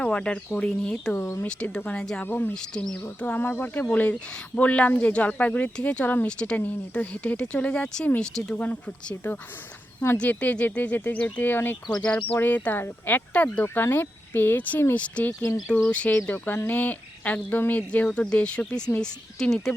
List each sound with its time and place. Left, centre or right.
0.0 s speech: centre
2.2 s speech: left
2.5 s speech: centre
3.2 s speech: left
4.1 s speech: centre
8.5 s speech: left
11.9 s speech: centre
15.3 s speech: left
15.6 s speech: centre
18.9 s speech: centre
19.4 s speech: centre